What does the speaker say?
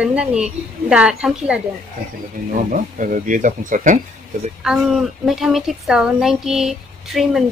होननानै दा थांखि लादों। थांखि लादों नङा होमबा? बेयो जाफुंसारथों। आं मेथामेटिक्सआव 93 मोनदों।